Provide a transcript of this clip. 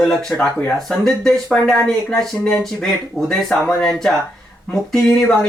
लक्ष टाकूया. संदीप देशपांडे आणि एकनाथ शिंदे यांची भेट उदय सामंत यांच्या मुक्तिगिरी.